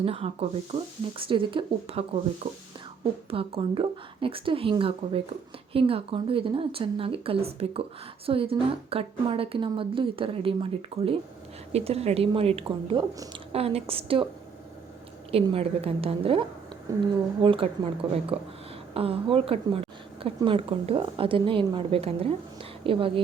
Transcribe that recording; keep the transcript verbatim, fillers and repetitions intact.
ಹಾಕ್ಕೋಬೇಕು. ನೆಕ್ಸ್ಟ್ ಇದಕ್ಕೆ ಉಪ್ಪು ಹಾಕ್ಕೋಬೇಕು. ಉಪ್ಪು ಹಾಕ್ಕೊಂಡು ನೆಕ್ಸ್ಟ್ ಹಿಂಗೆ ಹಾಕ್ಕೋಬೇಕು. ಹಿಂಗೆ ಹಾಕ್ಕೊಂಡು ಇದನ್ನು ಚೆನ್ನಾಗಿ ಕಲಿಸ್ಬೇಕು. ಸೊ ಇದನ್ನು ಕಟ್ ಮಾಡೋಕ್ಕಿಂತ ಮೊದಲು ಈ ಥರ ರೆಡಿ ಮಾಡಿ ಇಟ್ಕೊಳ್ಳಿ. ಈ ಥರ ರೆಡಿ ಮಾಡಿ ಇಟ್ಕೊಂಡು ನೆಕ್ಸ್ಟು ಏನು ಮಾಡಬೇಕಂತಂದ್ರೆ ನೀವು ಹೋಳು ಕಟ್ ಮಾಡ್ಕೋಬೇಕು. ಹೋಳು ಕಟ್ ಮಾಡಿ ಕಟ್ ಮಾಡಿಕೊಂಡು ಅದನ್ನು ಏನು ಮಾಡಬೇಕಂದ್ರೆ ಇವಾಗ.